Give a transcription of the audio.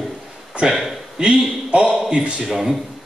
Cioè I, O, Y.